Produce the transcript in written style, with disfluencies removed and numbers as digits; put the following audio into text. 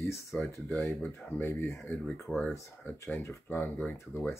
East side today, but maybe it requires a change of plan going to the west.